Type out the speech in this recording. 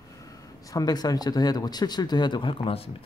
337도 해야 되고 77도 해야 되고 할 거 많습니다.